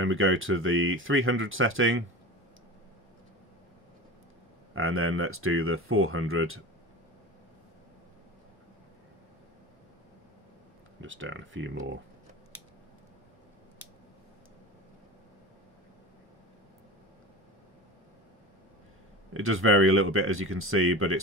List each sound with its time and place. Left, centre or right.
0.0 s speech: right
4.7 s speech: right
11.0 s speech: right
19.3 s speech: right